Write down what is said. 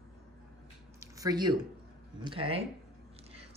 For you, okay?